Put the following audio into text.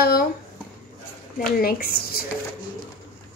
Then next.